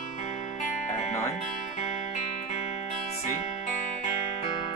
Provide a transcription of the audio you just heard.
Add 9, C.